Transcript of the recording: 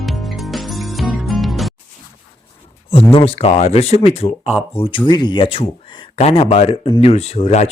નમસ્કાર દર્શક મિત્રો, આપ જોઈ રહ્યા છો કાનાબાર ન્યૂઝ.